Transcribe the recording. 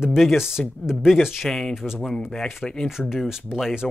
The biggest change was when they actually introduced Blaze.